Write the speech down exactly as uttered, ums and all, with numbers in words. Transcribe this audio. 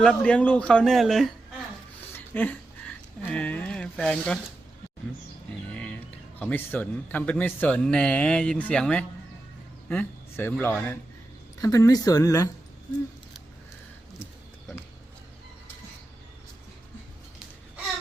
รับเลี้ยงลูกเขาแน่เลย เออแฟนก็ เออเขาไม่สนทำเป็นไม่สนแหนยินเสียงไหม ฮะเสริมหล่อนะ ทำเป็นไม่สนเหรอ ทุกคน